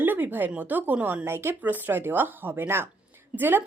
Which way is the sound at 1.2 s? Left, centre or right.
Right.